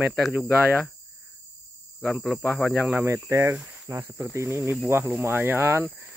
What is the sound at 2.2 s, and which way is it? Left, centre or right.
Speech, centre.